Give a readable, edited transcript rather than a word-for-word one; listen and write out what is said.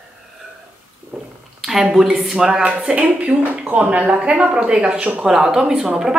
È buonissimo ragazze, e in più con la crema proteica al cioccolato mi sono preparata.